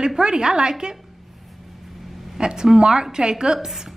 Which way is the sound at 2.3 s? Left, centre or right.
Centre.